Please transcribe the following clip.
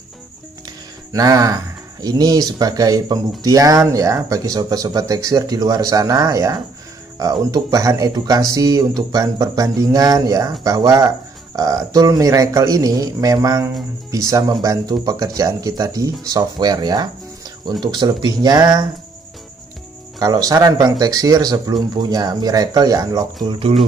Nah, ini sebagai pembuktian ya bagi sobat-sobat Teksir di luar sana ya, untuk bahan edukasi, untuk bahan perbandingan ya, bahwa tool Miracle ini memang bisa membantu pekerjaan kita di software ya. Untuk selebihnya, kalau saran Bang Teksir sebelum punya Miracle ya unlock tool dulu.